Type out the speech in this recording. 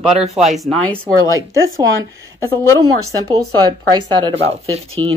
Butterfly's nice, where like this one is a little more simple, so I'd price that at about 15.